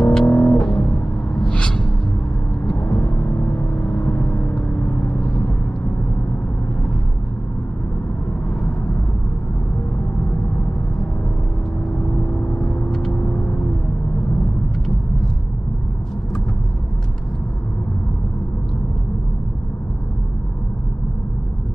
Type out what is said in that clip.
(no speech)